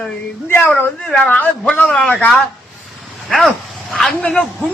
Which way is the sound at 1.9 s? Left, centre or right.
Centre.